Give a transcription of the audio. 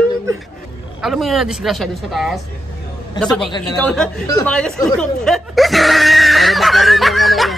Alam mo yung na-disgrasya doon sa taas? Dapat ikaw na sumakay ka sa helicopter. Para magkaroon ng ano.